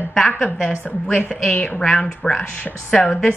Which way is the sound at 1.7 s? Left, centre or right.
Centre.